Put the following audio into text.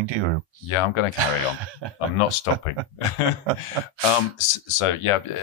Do you? Yeah, I'm going to carry on. I'm not stopping. So, yeah,